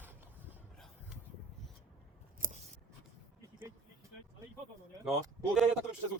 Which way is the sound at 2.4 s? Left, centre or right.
Right.